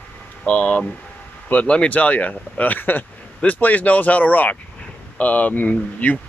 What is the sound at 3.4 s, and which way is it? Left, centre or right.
Speech, left.